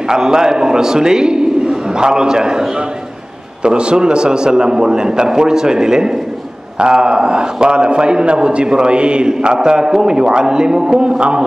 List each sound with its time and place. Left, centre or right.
0.1 s a man's voice: centre